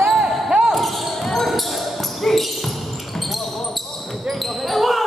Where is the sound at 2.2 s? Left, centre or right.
Centre.